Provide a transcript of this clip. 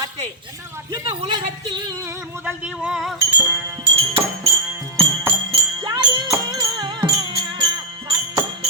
இந்த உலகத்தில் முதல் தெய்வம் யாரு?